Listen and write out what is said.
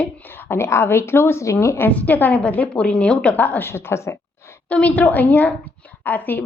અને આ weight loss રિંગની 80%ને બદલે પૂરી 90% અસર થશે. તો મિત્રો, અહીંયા આ.